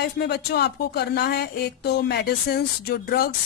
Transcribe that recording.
Life में बच्चों आपको करना है एक तो मेडिसिन, जो ड्रग्स।